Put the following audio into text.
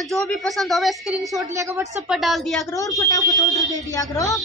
जो भी पसंद होवे स्क्रीनशॉट लेकर व्हाट्सएप पर डाल दिया करो और फटाफट ऑर्डर दे दिया करो।